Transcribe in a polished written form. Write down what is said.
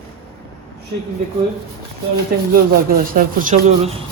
Şu şekilde koyup şöyle temizliyoruz arkadaşlar. Fırçalıyoruz.